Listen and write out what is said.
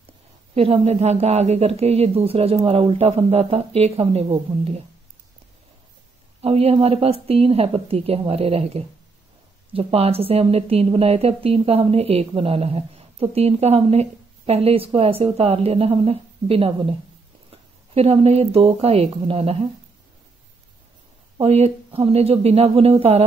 फिर हमने धागा आगे करके ये दूसरा जो हमारा उल्टा फंदा था एक हमने वो बुन लिया। अब ये हमारे पास 3 है पत्ती के हमारे रह गए, जो 5 से हमने 3 बनाए थे, अब 3 का हमने 1 बनाना है। तो 3 का हमने पहले इसको ऐसे उतार लिया ना हमने बिना बुने, फिर हमने ये 2 का 1 बनाना है और ये हमने जो बिना बुने उतारा।